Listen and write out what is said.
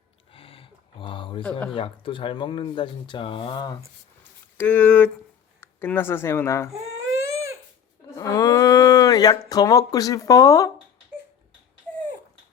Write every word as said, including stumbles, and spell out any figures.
와, 우리 세훈이 약도 잘 먹는다 진짜. 끝. 끝났어, 세훈아. 음, 약 더 먹고 싶어?